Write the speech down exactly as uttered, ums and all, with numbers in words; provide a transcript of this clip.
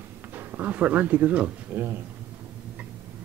Ah, for Atlantic as well. Yeah.